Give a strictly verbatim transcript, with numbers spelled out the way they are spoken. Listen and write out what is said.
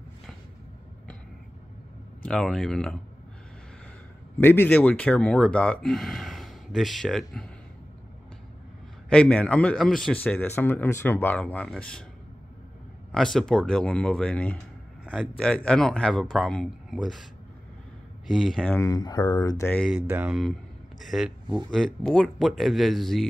I don't even know. Maybe they would care more about this shit. Hey, man, I'm, I'm just gonna say this. I'm, I'm just gonna bottom line this. I support Dylan Mulvaney. I, I, I don't have a problem with he, him, her, they, them, it, it, what, what is Z.